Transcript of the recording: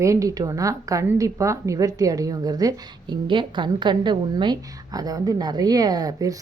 வேண்டிட்டோன்னா கண்டிப்பாக நிவர்த்தி அடையுங்கிறது இங்கே கண் கண்ட உண்மை. அதை வந்து நிறைய பேர்.